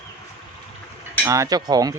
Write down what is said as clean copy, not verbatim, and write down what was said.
เจ้าของที่